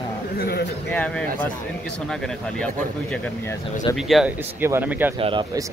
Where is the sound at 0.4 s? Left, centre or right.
Left.